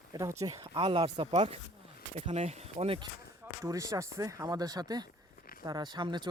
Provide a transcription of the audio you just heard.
এটা হচ্ছে আল ARSA park. এখানে অনেক ট্যুরিস্ট আসছে আমাদের সাথে, তারা সামনে।